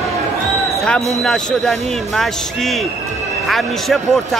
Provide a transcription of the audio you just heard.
تموم نشدنی، مشتی، همیشه.